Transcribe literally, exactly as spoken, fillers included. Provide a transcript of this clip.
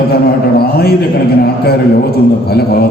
നടത്താനുമായിട്ടാണ് ആയിരക്കണക്കിന് ആൾക്കാർ ലോകത്തു നിന്ന് പല ഭാഗത്തു.